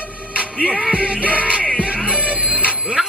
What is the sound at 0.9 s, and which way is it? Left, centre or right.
Music, right.